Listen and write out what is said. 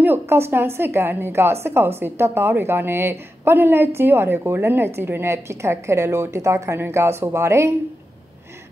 မြို့ကစတန်ဆိပ်ကမ်းအနီးကစစ်ကောင်စီတပ်သားတွေကနေပနလဲကျေးရွာတွေကိုလက်နက်ကြီးတွေနဲ့ပစ်ခတ်ခဲ့တယ်လို့ဒေသခံတွေကဆိုပါတယ်။